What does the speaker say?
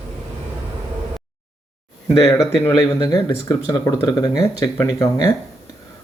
இந்த இடத்தின் விலை வந்துங்க டிஸ்கிரிப்ஷனில் கொடுத்துருக்குதுங்க, செக் பண்ணிக்கோங்க.